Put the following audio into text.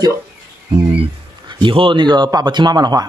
酒。嗯，以后那个爸爸听妈妈的话。